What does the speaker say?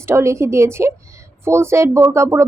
লিখে দিয়েছি। Full set বোরকা পুরো।